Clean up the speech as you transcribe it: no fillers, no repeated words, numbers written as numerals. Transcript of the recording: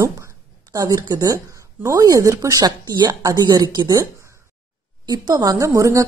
தவிர்க்குது. நோய் எதிர்ப்பு சக்தியை அதிகரிக்குது. இப்போ வாங்க முருங்கை.